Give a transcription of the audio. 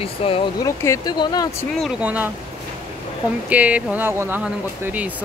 있어요. 누렇게 뜨거나 짓무르거나 검게 변하거나 하는 것들이 있어.